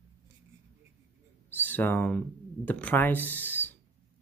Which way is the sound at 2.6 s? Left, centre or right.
Centre.